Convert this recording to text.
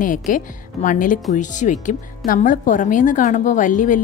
യൊക്കെ മണ്ണിൽ കുഴിച്ച് വെക്കും. നമ്മൾ പുറമേന്ന് കാണുമ്പോൾ വലിയ വലിയ